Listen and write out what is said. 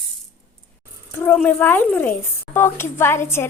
Промиваємо рис. Поки вариться.